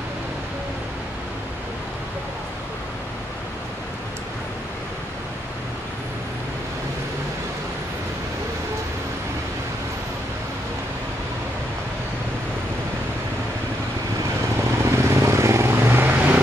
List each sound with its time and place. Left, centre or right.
14.6 s vehicle: right